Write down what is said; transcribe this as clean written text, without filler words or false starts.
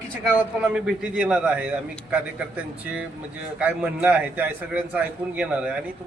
बाकीच्या गावात पण आम्ही भेटी देणार आहे. आम्ही कार्यकर्त्यांचे म्हणजे काय म्हणणं आहे ते सगळ्यांचं ऐकून घेणार आहे आणि.